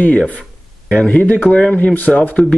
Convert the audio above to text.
And he declared himself to be